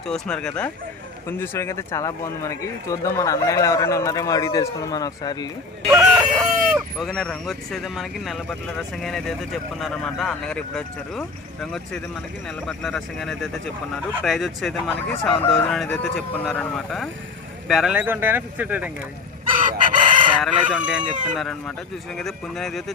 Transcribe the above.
చూస్తున్నారు కదా, పుంజు చూసడానికి అయితే చాలా బాగుంది మనకి. చూద్దాం మన అన్నయ్యలు ఎవరైనా ఉన్నారేమో అడిగి తెలుసుకుందాం మనం ఒకసారి. ఓకేనా, రంగు వచ్చేది మనకి నల్లబట్ల రసంగా అనేది అయితే చెప్పున్నారనమాట. అన్నగారు ఇప్పుడు వచ్చారు. రంగు వచ్చేది మనకి నల్లబట్ల రసంగా అనేది అయితే చెప్పున్నారు. ప్రైస్ వచ్చేది మనకి 7000 అనేది అయితే చెప్పున్నారు అనమాట. బేరాలు అయితే ఉంటాయని ఫిక్స్డ్ రేట్ ఇంకా బేరాలు అయితే ఉంటాయని చెప్తున్నారు అనమాట. చూసిన అయితే పుంజు అనేది అయితే.